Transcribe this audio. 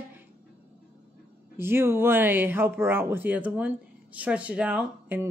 You want to help her out with the other one? Stretch it out and